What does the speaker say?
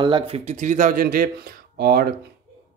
1,53,000 है। और।